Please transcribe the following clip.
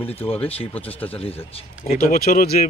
মিলিতভাবে সেই প্রচেষ্টা চালিয়ে যাচ্ছি। গত বছরও যে